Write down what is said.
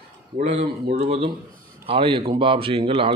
உலகம் முழுவதும் ஆலய கும்பாபிஷேகங்கள்.